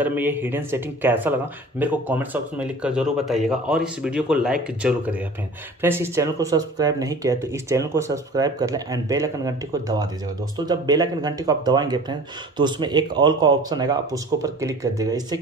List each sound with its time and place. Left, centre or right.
0.0 s speech: centre